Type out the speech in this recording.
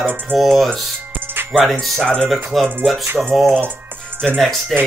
A pause. Right inside of the club, Webster Hall. The next day.